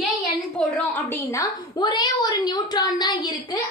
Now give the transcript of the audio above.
ஏன் N போடுறோம் அப்படின்னா ஒரே ஒரு நியூட்ரான் தான் இருக்கு.